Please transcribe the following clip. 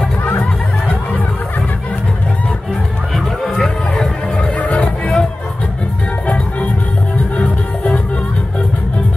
Y más velocidad, más rápido, más rápido, más rápido.